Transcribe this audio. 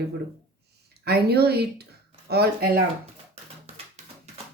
ఇప్పుడు. I knew it all along.